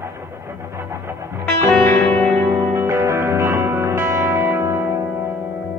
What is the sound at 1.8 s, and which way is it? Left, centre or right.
Music, centre.